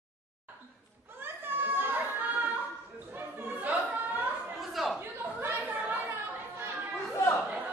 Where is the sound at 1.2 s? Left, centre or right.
Right.